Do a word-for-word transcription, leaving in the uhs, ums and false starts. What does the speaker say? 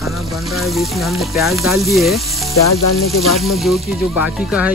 खाना बन रहा है, बीच में हमने प्याज डाल दी है। प्याज डालने के बाद में जो कि जो बाकी का है।